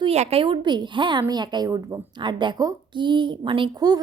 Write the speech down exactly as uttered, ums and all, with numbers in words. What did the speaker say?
তুই একাই উঠবি? হ্যাঁ, আমি একাই উঠবো। আর দেখো কি মানে খুব।